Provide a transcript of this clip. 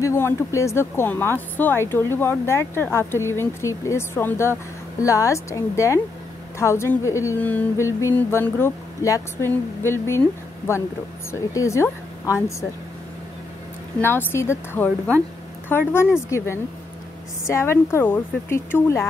We want to place the comma, so I told you about that, after leaving 3 places from the last, and then 1000 will be in one group, lakhs will be in one group. So it is your answer. Now see the third one. Third one is given 7 crore 52 lakh.